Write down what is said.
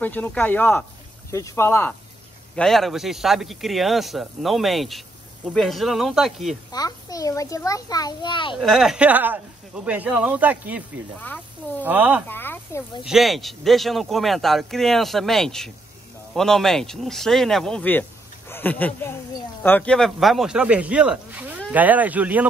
Pra gente não cair, ó. Deixa eu te falar. Galera, vocês sabem que criança não mente. O Berzila não tá aqui. Tá sim, eu vou te mostrar, gente. É, o Berzila não tá aqui, filha. Tá sim, ó. Tá sim. Gente, deixa no comentário. Criança mente? Não. Ou não mente? Não sei, né? Vamos ver. Ok, vai mostrar o Berzila? Uhum. Galera, a Julinha não